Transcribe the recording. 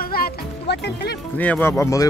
नहीं, अब मगर।